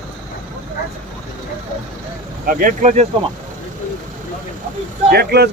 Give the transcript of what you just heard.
Gate close చేసుకోమా, gate close.